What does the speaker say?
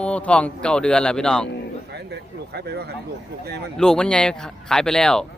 ท้อง9 เดือนแล้วพี่น้อง ขายไปลูกขายไปว่าหันลูกใหญ่มัน ลูกมันใหญ่ขายไปแล้ว